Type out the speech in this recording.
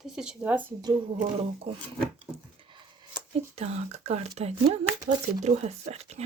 2022 року. І так, карта дня на 22 серпня.